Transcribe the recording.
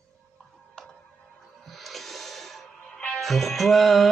Pourquoi?